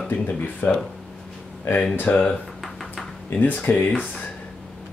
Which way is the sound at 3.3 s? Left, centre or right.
Left.